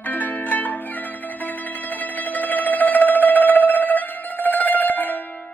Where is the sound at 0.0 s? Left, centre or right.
Left.